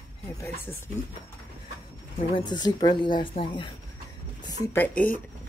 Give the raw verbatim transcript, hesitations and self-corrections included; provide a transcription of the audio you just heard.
Everybody's asleep. We went to sleep early last night. To sleep at eight.